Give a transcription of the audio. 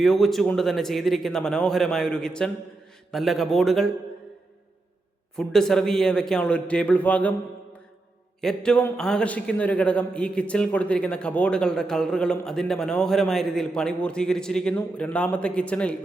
ഉപയോഗിച്ചുകൊണ്ട് തന്നെ ചെയ്തിരിക്കുന്ന മനോഹരമായ ഒരു കിച്ചൺ, നല്ല കബോർഡുകൾ, ഫുഡ് സെർവ് ചെയ്യാൻ വെക്കാനുള്ള ഒരു ടേബിൾ ഭാഗം. ഏറ്റവും ആകർഷിക്കുന്ന ഒരു ഘടകം ഈ കിച്ചണിൽ കൊടുത്തിരിക്കുന്ന കബോർഡുകളുടെ കളറുകളും അതിന്റെ മനോഹരമായ രീതിയിൽ പണി പൂർത്തീകരിച്ചിരിക്കുന്നു. രണ്ടാമത്തെ കിച്ചണിൽ.